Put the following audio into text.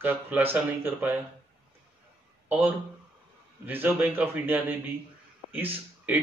का खुलासा नहीं कर पाया और reserve bank of India ने भी इस।